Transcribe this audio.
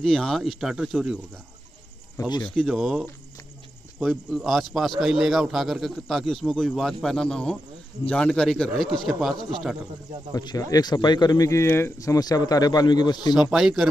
जी यहाँ स्टार्टर चोरी होगा। अब उसकी जो कोई आसपास का ही लेगा उठा करके, ताकि उसमें कोई विवाद पैदा ना हो। जानकारी कर रहे हैं किसके पास स्टार्टर है। अच्छा, एक सफाई कर्मी की ये समस्या बता रहे वाल्मीकि बस्ती में। सफाई।